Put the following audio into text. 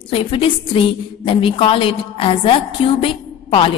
So if it is 3, then we call it as a cubic polynomial.